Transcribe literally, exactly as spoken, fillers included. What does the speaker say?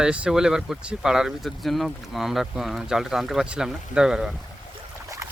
এসছে বলে এবার করছি, পাড়ার ভিতর জন্য আমরা জালটা টানতে পারছিলাম না। দাও এবার।